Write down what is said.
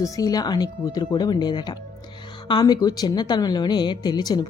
సుశీల అనే కూతురు కూడా ఉండేదట. ఆమెకు చిన్నతనంలోనే తల్లి.